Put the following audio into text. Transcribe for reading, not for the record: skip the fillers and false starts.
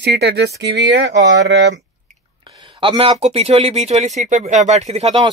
Seat adjust की हुई है। और अब मैं आपको पीछे वाली बीच वाली सीट पे बैठ के दिखाता हूँ।